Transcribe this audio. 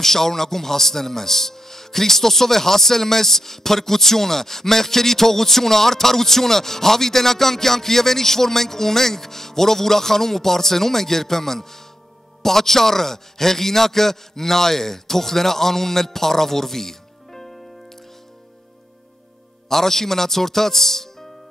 Շարունակում հասնել մեզ։ Քրիստոսով է հասել մեզ փրկությունը, մեղքերի թողությունը, արդարությունը, հավիտենական կյանքը եւ այն ինչ որ մենք ունենք, որով ուրախանում ու պարծենում ենք երբեմն, պատճառը, հեղինակը նա է, թող նրա անունն էլ փառավորվի։ Առաջին Մնացորդաց։